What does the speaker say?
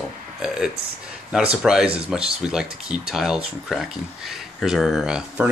It's not a surprise as much as we'd like to keep tiles from cracking. Here's our furnace.